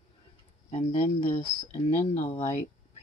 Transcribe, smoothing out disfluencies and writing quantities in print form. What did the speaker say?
And then this, and then the light.